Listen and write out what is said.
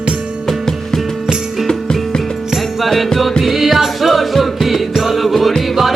একবারে যদি আসো সখী জল ভরিবার।